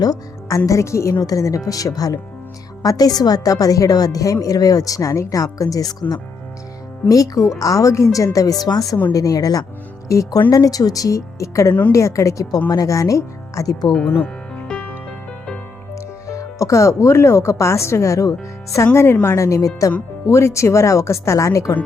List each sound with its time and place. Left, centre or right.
0.0 s speech: left
1.1 s speech: left
1.4 s a woman's voice: left
7.1 s a woman's voice: left
10.1 s speech: left
10.5 s a woman's voice: left
12.5 s speech: left
14.0 s speech: left
16.2 s speech: left